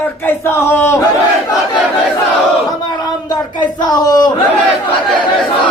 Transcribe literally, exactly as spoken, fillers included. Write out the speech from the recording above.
कैसा हो? हमारा आमदार कैसा हो?